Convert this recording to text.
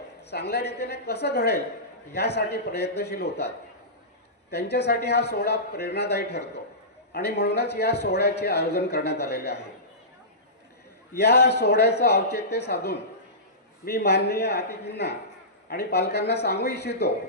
चांगल्या रीतीने कसं घडेल ह्यासाठी प्रयत्नशील होतात. त्यांच्यासाठी हा सोहळा प्रेरणादायी ठरतो आणि म्हणूनच या सोहळ्याचे आयोजन करण्यात आलेले आहे. या सोहळ्याचं औचित्य साधून मी माननीय अतिथींना आणि पालकांना सांगू इच्छितो.